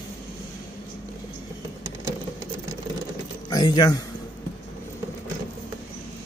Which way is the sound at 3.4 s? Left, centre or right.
Centre.